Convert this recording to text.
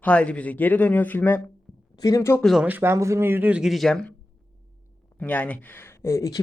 Haydi bizi geri dönüyor filme. Film çok güzel olmuş. Ben bu filme %100 gideceğim. Yani.